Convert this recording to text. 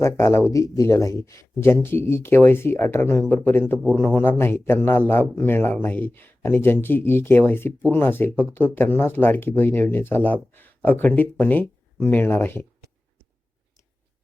कालावधी दिलेला आहे. ज्यांची eKYC 18 नोव्हेंबरपर्यंत पूर्ण होणार नाही त्यांना लाभ मिळणार नाही आणि ज्यांची eKYC पूर्ण असेल फक्त त्यांनाच लाडकी बहीण योजनेचा लाभ अखंडितपणे मिळणार आहे.